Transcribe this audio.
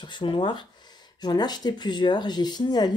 Construction noire. J'en ai acheté plusieurs. J'ai fini à